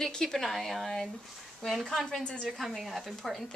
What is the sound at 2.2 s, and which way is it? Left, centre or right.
Speech, left.